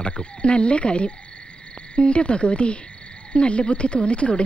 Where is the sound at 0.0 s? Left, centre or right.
Left.